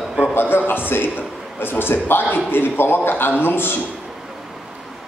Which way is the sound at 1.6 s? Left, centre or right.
Left.